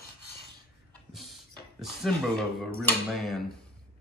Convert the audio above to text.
The symbol of a real man.